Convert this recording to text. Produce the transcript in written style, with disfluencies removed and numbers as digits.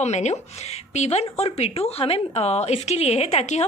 Menu P1 और P2 हमें इसके लिए है ताकि हम।